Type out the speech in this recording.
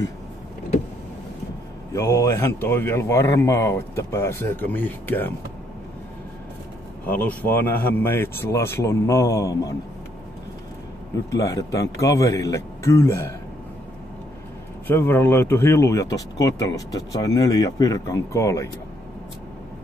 Joo, eihän toi vielä varmaa oo, että pääseekö mihinkään. Halus vaan nähdä meitsi Laslon naaman. Nyt lähdetään kaverille kylään. Sen verran löytyi hiluja tosta kotelosta, että sai 4 pirkan kaljaa.